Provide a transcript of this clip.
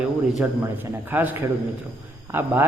એવું રિઝલ્ટ મળે છે. અને ખાસ ખેડૂત મિત્રો, આ 12